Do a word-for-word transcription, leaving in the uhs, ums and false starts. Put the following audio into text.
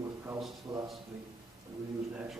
With Proust's philosophy, we use natural.